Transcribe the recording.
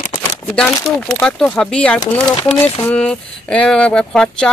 দুর্দান্ত উপকার তো হবেই, আর কোনো রকমের খরচা।